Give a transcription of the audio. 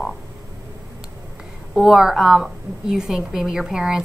Or you think maybe your parents